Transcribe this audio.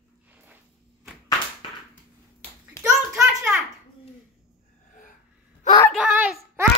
Don't touch that! Hi guys!